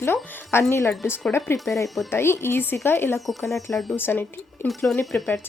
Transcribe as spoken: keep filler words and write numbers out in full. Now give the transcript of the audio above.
లో అన్ని లడ్డూస్ కూడా ప్రిపేర్ అయిపోతాయి. ఈజీగా ఇలా కోకోనట్ లడ్డూస్ అనేవి ఇంట్లోనే ప్రిపేర్.